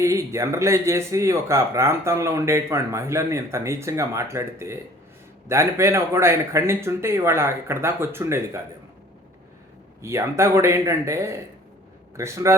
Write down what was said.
Generalise చేసి ఒక ప్రాంతంలో ఉండేటువంటి మహిళల్ని ఇంత నీచంగా మాట్లాడితే దానిపైన కూడా ఆయన ఖండించుంటే ఇవాళ ఇక్కడ దాకా వచ్చి ఉండేది కాదేమో. ఈ అంతా కూడా ఏంటంటే కృష్ణరాజు.